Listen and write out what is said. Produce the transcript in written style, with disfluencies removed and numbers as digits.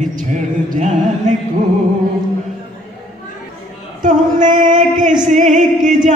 बिछड़ जाने को। तो हमने किसी की।